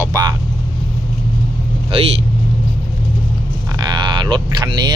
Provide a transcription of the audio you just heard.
ปาก เฮ้ย รถคันนี้